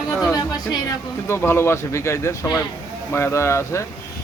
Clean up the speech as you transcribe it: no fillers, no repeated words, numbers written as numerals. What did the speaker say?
ব্যাপার সেই রকম। কিন্তু ভালোবাসে ভিখারিদের সবাই, মায়া দয়া আসে।